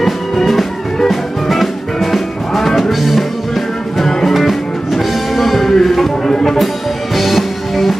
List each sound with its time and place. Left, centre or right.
1.0 s music: centre
4.3 s music: centre
6.2 s music: centre
7.2 s music: centre